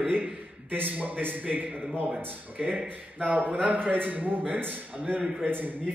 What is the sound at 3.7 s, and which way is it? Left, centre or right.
A man's voice, right.